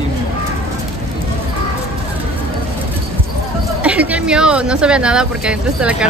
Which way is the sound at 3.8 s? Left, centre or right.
Centre.